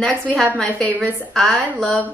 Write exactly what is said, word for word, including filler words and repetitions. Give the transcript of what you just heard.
Next we have my favorites. I love